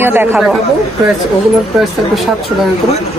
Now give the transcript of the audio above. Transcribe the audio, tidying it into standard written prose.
দেখাবো। প্রাইস, ওগুলোর প্রাইস থাকবে 700 টাকা করে।